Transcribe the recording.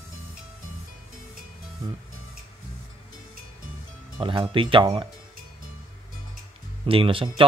Gọi là hàng tùy chọn á. Nhìn là sáng.